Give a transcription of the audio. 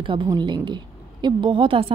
भून लेंगे। ये बहुत आसान।